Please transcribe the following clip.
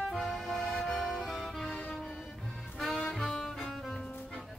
(no speech)